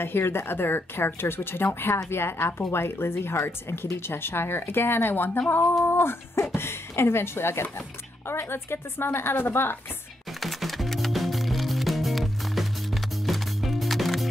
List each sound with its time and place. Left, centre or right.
0.0 s a woman's voice: left
10.4 s music: centre